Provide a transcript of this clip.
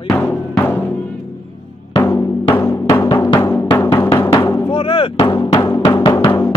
Vorne!